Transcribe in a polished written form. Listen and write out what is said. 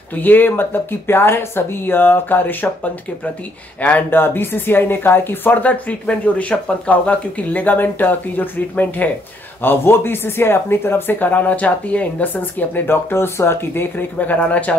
तो ये मतलब कि प्यार है सभी का ऋषभ पंत के प्रति। एंड बीसीसीआई ने कहा है कि फर्दर ट्रीटमेंट जो ऋषभ पंत का होगा, क्योंकि लिगामेंट की जो ट्रीटमेंट है वो बीसीसीआई अपनी तरफ से कराना चाहती है, in the sense कि अपने डॉक्टर्स की देखरेख में कराना चाहती।